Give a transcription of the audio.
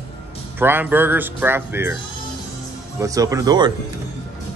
Prime Burgers craft beer. Let's open the door.